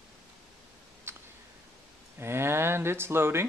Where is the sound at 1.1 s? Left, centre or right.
Right.